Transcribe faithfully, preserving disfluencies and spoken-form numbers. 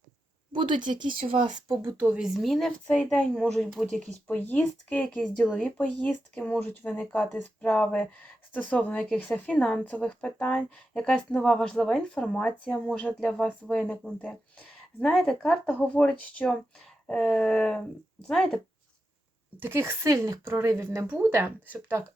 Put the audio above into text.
Будуть якісь у вас побутові зміни в цей день, можуть бути якісь поїздки, якісь ділові поїздки, можуть виникати справи стосовно якихось фінансових питань, якась нова важлива інформація може для вас виникнути. Знаєте, карта говорить, що, е, знаєте, таких сильних проривів не буде, щоб так.